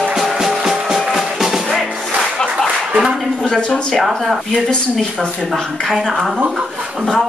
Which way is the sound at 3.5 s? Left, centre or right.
Left.